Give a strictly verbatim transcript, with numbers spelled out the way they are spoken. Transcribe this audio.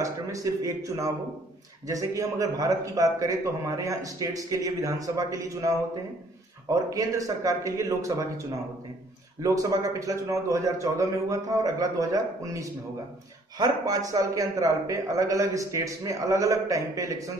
राष्ट्र में सिर्फ एक चुनाव हो। जैसे कि हम अगर भारत की बात करें तो हमारे यहाँ स्टेट्स के लिए विधानसभा के लिए चुनाव होते हैं और केंद्र सरकार के लिए लोकसभा के चुनाव होते हैं। लोकसभा का पिछला चुनाव दो हज़ार चौदह में हुआ था और अगला दो हज़ार उन्नीस में होगा। हर पांच साल के अंतराल पे अलग अलग स्टेट्स में अलग अलग टाइम पे इलेक्शन।